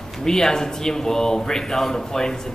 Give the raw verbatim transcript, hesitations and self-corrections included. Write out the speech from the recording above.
We as a team will break down the points.